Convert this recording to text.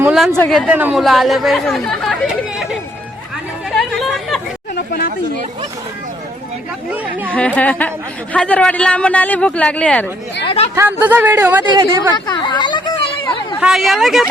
मुलांचं घेते ना, मुलं आले पाहिजे ना. हजारवाडी लांबून आली, भूक लागली. अरे थांब, तुझा व्हिडिओ मध्ये घेते बघ. हा, याला घेत.